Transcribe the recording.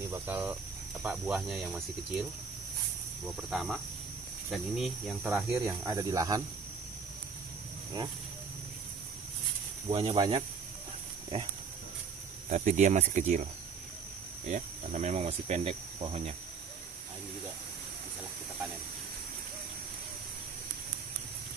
Ini bakal buahnya yang masih kecil, buah pertama. Dan ini yang terakhir yang ada di lahan. Ya. Buahnya banyak, ya. Tapi dia masih kecil, ya, karena memang masih pendek pohonnya. Nah, ini juga bisalah kita panen.